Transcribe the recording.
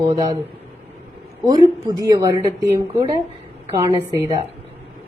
போதாது. ஒரு புதிய வருடத்தையும் கூட காண செய்தார்.